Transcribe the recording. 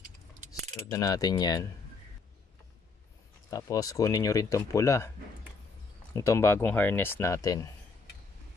Sunod na natin yan. Tapos kunin nyo rin tong pula. Itong bagong harness natin.